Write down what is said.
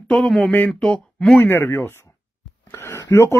Todo momento muy nervioso. Lo